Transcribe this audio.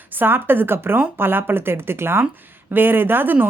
சாப்பிட்டதுக்கப்புறம் பலாப்பழத்தை எடுத்துக்கலாம். வேறு ஏதாவது நோய்.